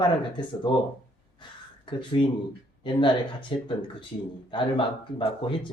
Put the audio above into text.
같았어도 그 주인이 옛날에 같이 했던 그 주인이 나를 맡고 했지.